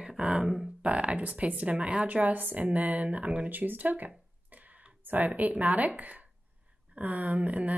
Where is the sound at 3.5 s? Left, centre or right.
Right.